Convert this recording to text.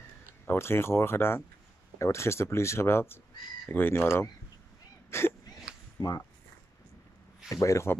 Er wordt geen gehoor gedaan. Er wordt gisteren politie gebeld. Ik weet niet waarom. Maar ik ben in ieder geval.